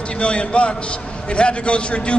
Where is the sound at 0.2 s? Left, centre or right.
Left.